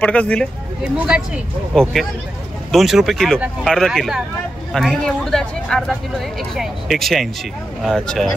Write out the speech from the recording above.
पापड कसं दिले? हे मुगाचे. ओके, 200 रुपये किलो, अर्धा किलो. आणि हे उडदाचे अर्धा किलो आहे, 180. 180. अच्छा.